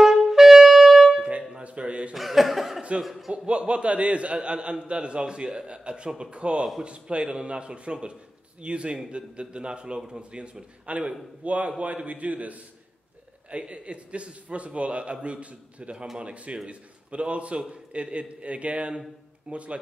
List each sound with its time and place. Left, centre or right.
0.3 s wind instrument: centre
1.6 s a sound: right
2.1 s chuckle: centre
3.0 s speech: centre
3.3 s a man's voice: right
5.2 s a man's voice: right
9.9 s speech: right
10.3 s a man's voice: right
10.9 s a man's voice: right
13.5 s a man's voice: right